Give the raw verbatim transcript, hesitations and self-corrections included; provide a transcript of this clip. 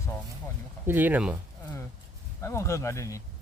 สองพ่อหิวข้าว อีหลีน่ะมั้ เออไม่มองเครื่องเหรอเดี๋ยวนี้